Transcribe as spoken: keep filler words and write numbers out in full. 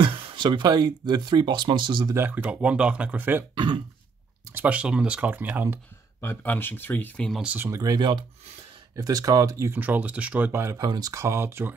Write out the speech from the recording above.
So we play the three boss monsters of the deck. We got one Dark Necrofear. Special summon this card from your hand by banishing three Fiend monsters from the graveyard. If this card you control is destroyed by an opponent's card